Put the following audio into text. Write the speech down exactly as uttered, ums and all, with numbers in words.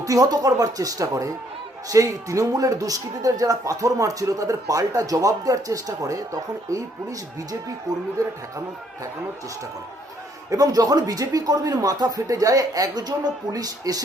প্রতিহত করবার চেষ্টা করে, সেই তৃণমূলের দুষ্কৃতীদের যারা পাথর মারছিল তাদের পাল্টা জবাব দেওয়ার চেষ্টা করে, তখন এই পুলিশ বিজেপি কর্মীদের ঠেকানোর ঠেকানোর চেষ্টা করে। এবং যখন বিজেপি কর্মীর মাথা ফেটে যায়, একজন পুলিশ এসে।